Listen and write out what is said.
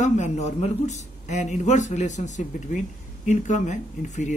And normal goods and inverse relationship between income and inferior.